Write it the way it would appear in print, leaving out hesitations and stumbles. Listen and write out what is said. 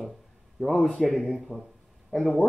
You're always getting input. And the work.